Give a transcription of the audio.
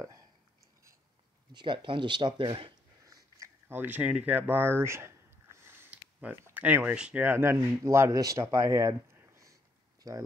It's got tons of stuff there. All these handicap bars. But anyways, yeah, and then a lot of this stuff I had. So I